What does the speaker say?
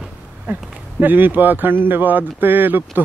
जिमि पाखंडवाद ते लुप्त।